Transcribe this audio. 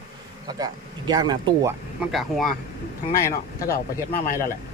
แล้วก็อีกอย่างนะตู้อ่ะมันก็หัวทางในเนาะเขาจะเอาไปเฮ็ดมาใหม่แล้วแหละ